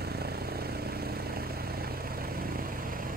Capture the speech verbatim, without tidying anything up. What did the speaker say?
(no speech)